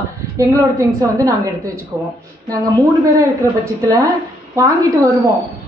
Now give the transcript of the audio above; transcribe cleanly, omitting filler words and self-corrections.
எங்களோட திங்ஸை வந்து நாங்கள் எடுத்து வச்சுக்குவோம். நாங்கள் 3 பேராக இருக்கிற பட்சத்தில் வாங்கிட்டு வருவோம்.